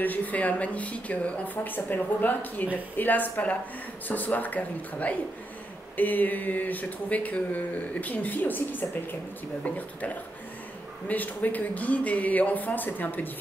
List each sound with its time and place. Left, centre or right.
0.0 s speech: left
11.1 s speech: left